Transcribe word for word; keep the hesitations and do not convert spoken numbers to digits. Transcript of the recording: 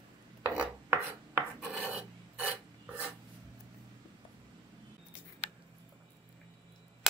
(no speech)